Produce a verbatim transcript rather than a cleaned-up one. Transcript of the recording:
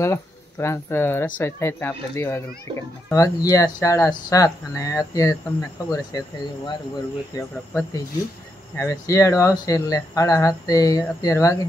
ચાલો તો રસોઈ થાય તો આપણે દીવા અગરબત્તી કરી. વાગ્યા સાડા સાત અને અત્યારે તમને ખબર છે કે વાર વાર બધી આપણે પતી ગયું. હવે શિયાળો આવશે એટલે સાડા સાતે અત્યારે વાગે.